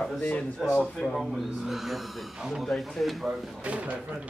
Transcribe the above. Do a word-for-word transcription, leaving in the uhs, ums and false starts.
With Ian as well from Monday team.